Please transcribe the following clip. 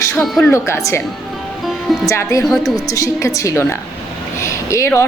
সফল লোক আছেন যাদের হয়তো উচ্চশিক্ষা ছিল না। এর।